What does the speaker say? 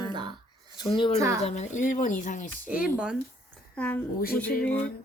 자. 종류별로 보자면 1번 이상해 씨. 1번, 3, 51번.